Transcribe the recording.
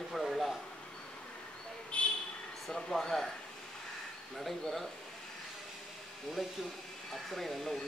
திரைப்பட விழா சிறப்பாக நடைபெற உழைக்கும் அத்தனை நல்ல.